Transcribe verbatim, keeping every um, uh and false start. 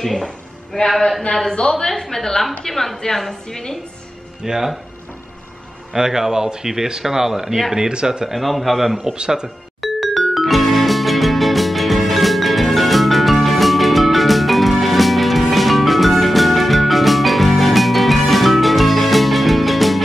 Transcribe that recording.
We gaan naar de zolder met een lampje, want ja, dan zien we niets. Ja. En dan gaan we al het gerief eerst gaan halen en hier Ja. beneden zetten. En dan gaan we hem opzetten.